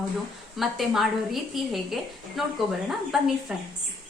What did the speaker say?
ಯಾವುದು ಮತ್ತೆ ಮಾಡೋ ರೀತಿ ಹೇಗೆ ನೋಡ್ಕೊಬರೋಣ ಬನ್ನಿ ಫ್ರೆಂಡ್ಸ್.